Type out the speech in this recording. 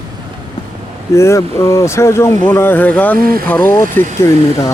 예, 세종문화회관 바로 뒷길입니다.